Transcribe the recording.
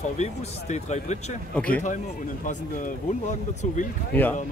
VW-Bus, T3 Pritsche, Oldtimer und einen passenden Wohnwagen dazu, Wilk. Ja.